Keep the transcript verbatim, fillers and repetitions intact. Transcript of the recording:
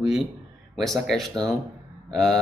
Com essa questão.